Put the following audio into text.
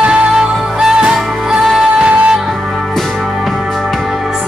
Oh, oh.